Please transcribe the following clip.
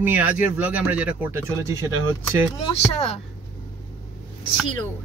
নিয়ে আজকের ভ্লগে আমরা যেটা করতে চলেছি সেটা হচ্ছে মশা ছিল।